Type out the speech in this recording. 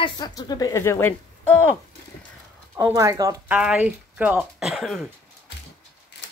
That took a bit of doing. Oh my God, I got